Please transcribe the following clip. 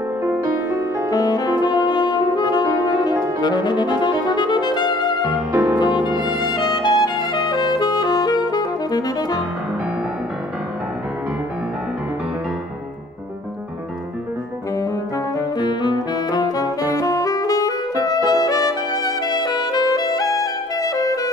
(no speech)